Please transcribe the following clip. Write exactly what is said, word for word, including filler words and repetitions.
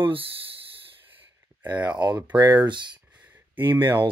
Uh, all the prayers, emails.